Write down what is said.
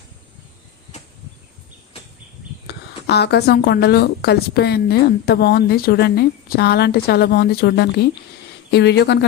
ఆకాశం కొండలు కలిసిపోయింది, అంత బాగుంది చూడండి. చాలా అంటే చాలా బాగుంది చూడడానికి. ఈ వీడియో కనుక.